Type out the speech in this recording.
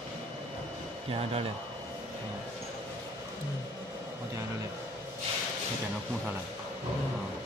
点在这里，我点这里，就变成红色了。